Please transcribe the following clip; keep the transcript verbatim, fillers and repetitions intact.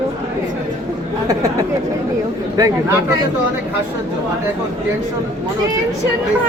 Thank you. নাটকে তো অনেক হাস্যজ্জ, বাট এখন টেনশন মনে হচ্ছে। টেনশন।